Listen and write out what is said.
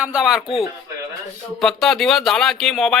आमचा बारकू फक्त दिवस झाला की मोबाईल.